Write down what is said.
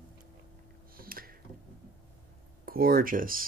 Gorgeous.